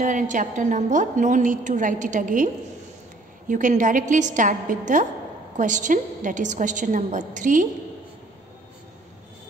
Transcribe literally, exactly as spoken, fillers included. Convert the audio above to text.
And chapter number, no need to write it again. You can directly start with the question, that is question number three.